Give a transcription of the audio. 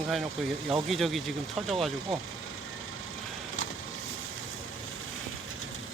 공사해놓고 여기저기 지금 터져가지고.